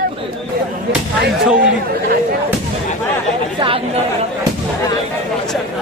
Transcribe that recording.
आई झवली.